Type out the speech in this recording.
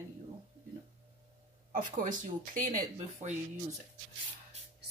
You know, of course you clean it before you use it.